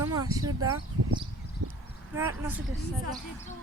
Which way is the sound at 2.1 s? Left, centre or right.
Centre.